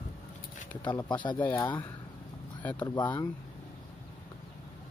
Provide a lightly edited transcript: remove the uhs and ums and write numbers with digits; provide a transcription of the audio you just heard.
Kita lepas aja ya. Ayo terbang.